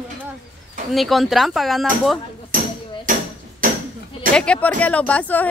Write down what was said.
Ni con trampa ganas vos. Es que porque los vasos.